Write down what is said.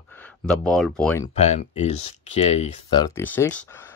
The ballpoint pen is K36.